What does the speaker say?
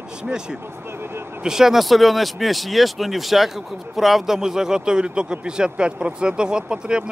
Смеси. Песчано-соленая смесь есть, но не вся, правда, мы заготовили только 55% от потребности.